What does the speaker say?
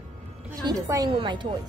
She's playing with my toys.